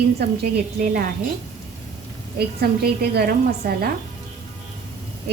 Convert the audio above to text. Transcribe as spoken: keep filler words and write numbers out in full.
तीन चमचे घेतलेला आहे. एक चमचा इथे गरम मसाला.